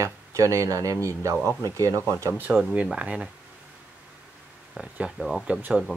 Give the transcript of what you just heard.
Cho nên là anh em nhìn đầu ốc này kia nó còn chấm sơn nguyên bản thế này. Đấy, chưa? Đầu ốc chấm sơn còn.